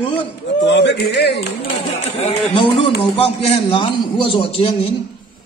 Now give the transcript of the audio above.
Tua bek hi. Monu'n moupa hong pia hen lan, huai zoh chiangin.